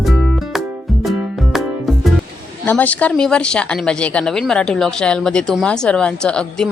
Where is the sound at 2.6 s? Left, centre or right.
Centre.